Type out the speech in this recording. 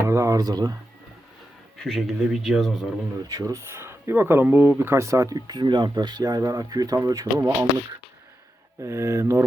Da arızalı. Şu şekilde bir cihazımız var. Bunu ölçüyoruz. Bir bakalım, bu birkaç saat 300 mAh. Yani ben aküyü tam ölçmedim ama anlık normal.